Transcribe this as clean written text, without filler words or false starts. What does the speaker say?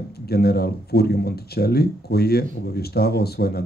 General Furio Monticelli, koji je obavještavao svoje.